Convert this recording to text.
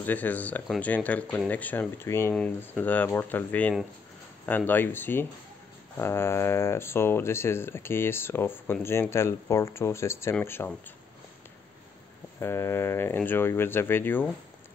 This is a congenital connection between the portal vein and IVC. So this is a case of congenital portosystemic shunt. Enjoy with the video.